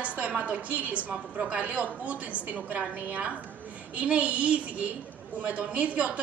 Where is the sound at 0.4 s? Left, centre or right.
Right.